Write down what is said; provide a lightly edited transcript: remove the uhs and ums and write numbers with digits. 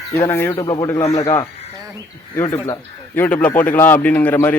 இதை நாங்கள் யூடியூப்ல போட்டுக்கலாம்லக்கா? யூடியூப்ல போட்டுக்கலாம் அப்படிங்கிற மாதிரி.